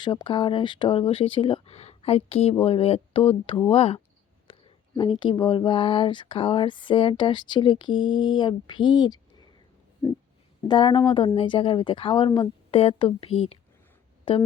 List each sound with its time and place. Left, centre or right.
0.0 s speech: centre
10.7 s speech: centre